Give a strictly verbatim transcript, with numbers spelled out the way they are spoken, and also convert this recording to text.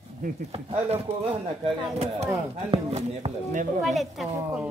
Ala koomã sẽn na ka rẽgma yaa sãn ning neb la. Neb.